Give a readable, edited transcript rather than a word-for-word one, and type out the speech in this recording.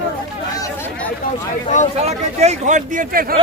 যেই ঘর দিয়েছে।